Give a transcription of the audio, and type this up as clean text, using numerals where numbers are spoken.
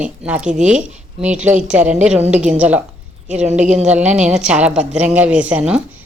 నాకు ఇది మీట్లో ఇచ్చారండి 2 గింజలు. ఈ 2 గింజలనే నేను చాలా భద్రంగా వేశాను.